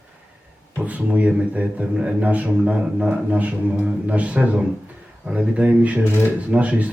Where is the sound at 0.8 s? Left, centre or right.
Right.